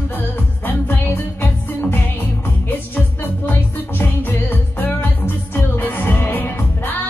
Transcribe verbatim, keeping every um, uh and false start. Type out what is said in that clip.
Then play the guessing game. It's just the place that changes, the rest is still the same. But I